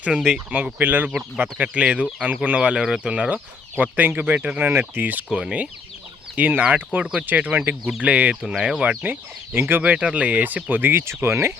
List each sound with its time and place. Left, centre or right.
0.0 s speech: centre
5.3 s speech: centre
6.3 s speech: right
7.0 s speech: centre
7.3 s speech: right
7.9 s speech: centre
8.1 s speech: centre
8.4 s speech: centre
9.0 s speech: right
9.8 s speech: centre; by 11.5 s right